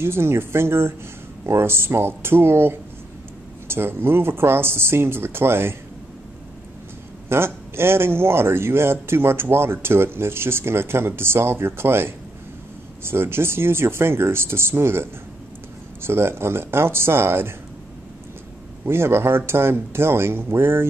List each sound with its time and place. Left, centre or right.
0.0 s speech: right
7.2 s speech: right
18.9 s speech: right